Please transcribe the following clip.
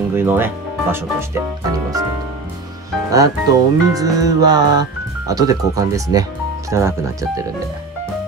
ングのね、場所としてありますけど。あと、お水は、後で交換ですね。汚くなっちゃってるんで。